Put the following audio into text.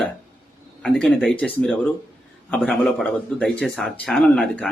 అందుకని దయచేసి మీరు ఎవరు ఆ భ్రమలో పడవద్దు. దయచేసి ఆ ఛానల్ నాది.